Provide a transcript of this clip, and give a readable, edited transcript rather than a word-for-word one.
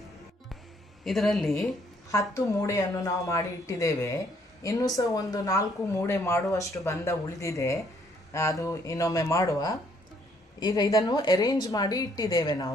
ಇದರಲ್ಲಿ 10 ಮೂಡೆಯನ್ನು ನಾವು ಮಾಡಿ ಇಟ್ಟಿದ್ದೇವೆ. ಇನ್ನೂ ಸಹ ಒಂದು 4 ಮೂಡೆ ಮಾಡುವಷ್ಟು ಬಂದ ಉಳಿದಿದೆ, ಅದು ಇನ್ನೊಮ್ಮೆ ಮಾಡುವ. ಈಗ ಇದನ್ನು ಅರೇಂಜ್ ಮಾಡಿ ಇಟ್ಟಿದ್ದೇವೆ ನಾವು.